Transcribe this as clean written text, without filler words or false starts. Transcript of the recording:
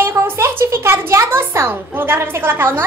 Com um certificado de adoção. Um lugar pra você colocar o nome.